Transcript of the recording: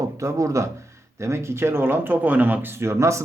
Top da burada. Demek ki Keloğlan top oynamak istiyor. Nasıl?